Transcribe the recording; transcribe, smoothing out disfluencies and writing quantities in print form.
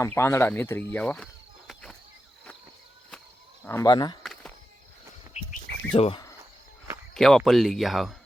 આમ પાંદડા નીતરી ગયા હો આંબાના. જુઓ કેવા પલ્લી ગયા હાવ.